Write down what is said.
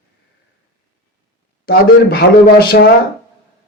তাদের ভালোবাসা।